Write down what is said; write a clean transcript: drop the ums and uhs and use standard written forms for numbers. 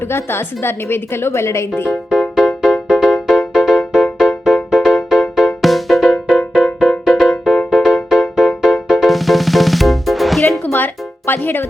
తహసీల్దార్ నివేదికలో వెల్లడైంది. కిరణ్ కుమార్ 17వ.